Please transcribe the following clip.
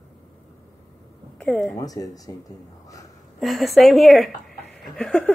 Okay. I want to say the same thing though. Same here.